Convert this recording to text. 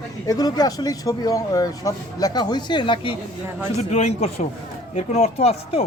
এগুলো কি আসলে ছবি সব লেখা হয়েছে নাকি শুধু ড্রয়িং করছো? এর কোনো অর্থ আছে তো?